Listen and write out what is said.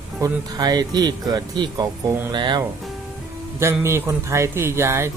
คนไทยที่เกิดที่เกาะกงแล้ว ยังมีคนไทยที่ย้าย